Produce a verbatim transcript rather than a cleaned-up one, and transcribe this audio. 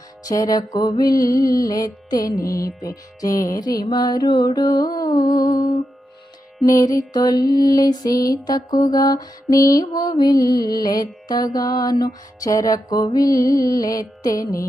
చెరకు విల్లెత్తె నీపే జేరి మరుడు. నెరితొల్లి సీతకుగా నీవు విల్లెత్తగాను చెరకు విల్లెత్తె.